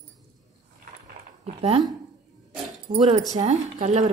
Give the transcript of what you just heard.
இப்போ ஊற வச்ச கடலை.